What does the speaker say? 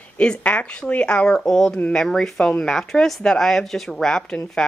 Is actually our old memory foam mattress that I have just wrapped in fabric.